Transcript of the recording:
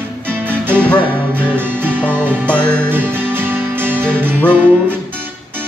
And Proud Mary keep on burning. I said, rolling.